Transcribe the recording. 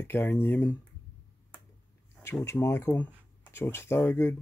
Gary Numan, George Michael, George Thorogood.